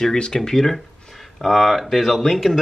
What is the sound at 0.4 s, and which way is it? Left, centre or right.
Speech, centre.